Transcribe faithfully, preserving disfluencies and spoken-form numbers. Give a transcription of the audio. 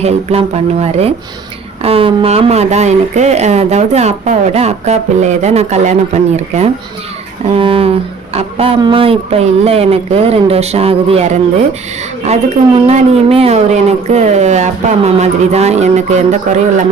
ஹெல்ப்லாம் பண்ணுவார். மாமா தான் எனக்கு, அதாவது அப்பாவோட அக்கா பிள்ளையை தான் நான் கல்யாணம் பண்ணியிருக்கேன். அப்பா அம்மா இப்போ இல்லை எனக்கு, ரெண்டு வருஷம் ஆகுது இறந்து. அதுக்கு முன்னாடியுமே அவர் எனக்கு அப்பா அம்மா மாதிரி தான், எனக்கு எந்த குறையும் இல்லாமல்.